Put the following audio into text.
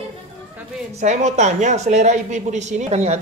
Saya mau tanya selera ibu-ibu di sini kan ya.